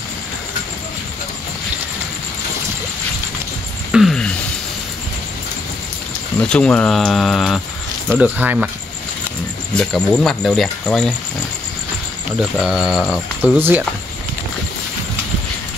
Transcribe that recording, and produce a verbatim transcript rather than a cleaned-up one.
Nói chung là nó được hai mặt, được cả bốn mặt đều đẹp các bác nhé. Nó được uh, tứ diện.